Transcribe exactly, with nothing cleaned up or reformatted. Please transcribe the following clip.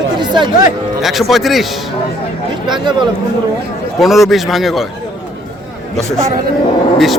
একশো পঁয়ত্রিশ, পনেরো বিশ ভাঙে কয় দশ বিশ।